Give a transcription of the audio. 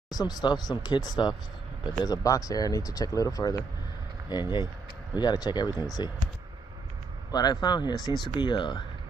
Some stuff, some kid stuff, but there's a box here I need to check a little further. And yay, we got to check everything to see. What I found here seems to be a